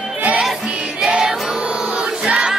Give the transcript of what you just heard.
Deschide ușa.